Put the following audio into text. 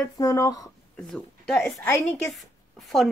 Jetzt nur noch so. Da ist einiges von.